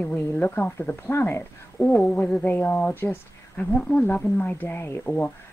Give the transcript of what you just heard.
We look after the planet, or whether they are just, I want more love in my day, or